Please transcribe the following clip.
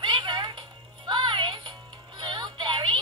River, forest, blueberry.